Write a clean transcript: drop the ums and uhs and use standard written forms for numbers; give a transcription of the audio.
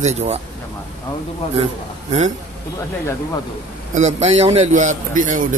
ကျော်က ညမှာဟိုသူတို့က ဟမ် သူတို့အလှည့်ကြသူတို့ကသူ အဲ့တော့ပန်းရောင်းတဲ့လူကဟို